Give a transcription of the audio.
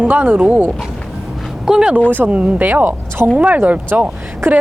공간으로 꾸며 놓으셨는데요. 정말 넓죠.